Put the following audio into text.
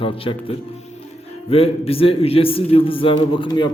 Kalkacaktır. Ve bize ücretsiz yıldızname bakımı yap.